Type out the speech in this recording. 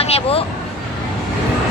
Ya, Bu.